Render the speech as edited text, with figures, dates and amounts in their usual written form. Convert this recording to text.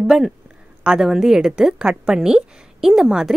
Ribbon அதை வந்து எடுத்து கட் பண்ணி இந்த மாதிரி.